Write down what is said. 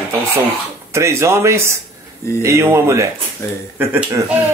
Então são três homens e uma mulher. É.